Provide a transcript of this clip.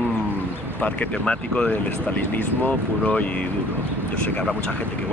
Parque temático del estalinismo puro y duro. Yo sé que habrá mucha gente que,